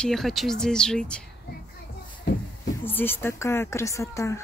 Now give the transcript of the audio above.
Я хочу здесь жить. Здесь такая красота.